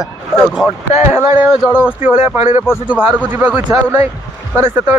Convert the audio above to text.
ଘଣ୍ଟାଏ ହେଲାଣି ଆମେ ଜଳବସ୍ତି ଭଳିଆ ପାଣିରେ ପଶୁଛୁ, ବାହାରକୁ ଯିବାକୁ ଇଚ୍ଛା ହଉନାହିଁ। ମାନେ ସେତେବେଳେ।